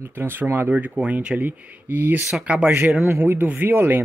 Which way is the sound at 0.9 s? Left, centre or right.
Centre.